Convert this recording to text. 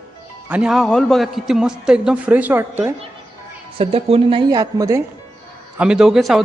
आणि हा हॉल बघा किती मस्त, एकदम फ्रेश वाटतोय. सध्या कोणी नाही आतमध्ये, आम्ही दोघेच आहोत.